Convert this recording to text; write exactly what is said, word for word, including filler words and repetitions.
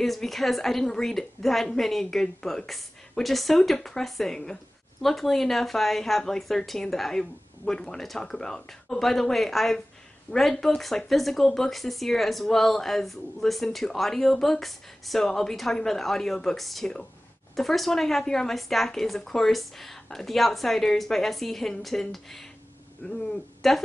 Is because I didn't read that many good books, which is so depressing. Luckily enough, I have like thirteen that I would want to talk about. Oh, by the way, I've read books, like physical books this year, as well as listened to audiobooks, so I'll be talking about the audiobooks too. The first one I have here on my stack is, of course, uh, The Outsiders by S E Hinton. Mm, definitely.